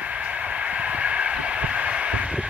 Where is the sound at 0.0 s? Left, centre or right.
Right.